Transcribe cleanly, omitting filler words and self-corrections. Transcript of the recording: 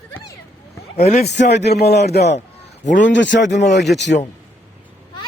Elif saydırmalarda. Vurunca saydırmalara geçiyorum.